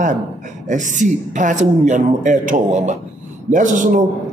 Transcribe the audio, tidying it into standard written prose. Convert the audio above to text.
Ɛsi paa sɛ wo nuanom ɛretɔn wɔn ama. Nanso so no.